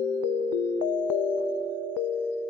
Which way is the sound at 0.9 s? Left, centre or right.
Left.